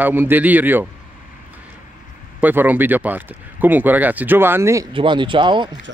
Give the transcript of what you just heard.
Un delirio. Poi farò un video a parte. Comunque ragazzi, Giovanni, ciao. Ciao.